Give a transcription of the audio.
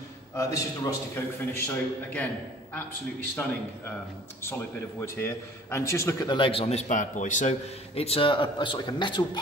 This is the rustic oak finish, so again, absolutely stunning solid bit of wood here. And just look at the legs on this bad boy. So it's a sort of like a metal